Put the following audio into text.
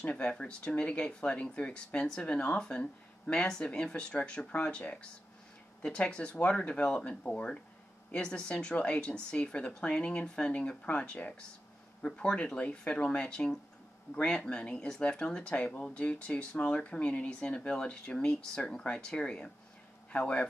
Of efforts to mitigate flooding through expensive and often massive infrastructure projects. The Texas Water Development Board is the central agency for the planning and funding of projects. Reportedly, federal matching grant money is left on the table due to smaller communities' inability to meet certain criteria. However,